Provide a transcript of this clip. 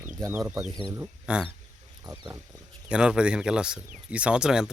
జనవరి 15 ఆ ప్రాంతం. జనవరి 15 కల్లా వస్తుంది. ఈ సంవత్సరం ఎంత?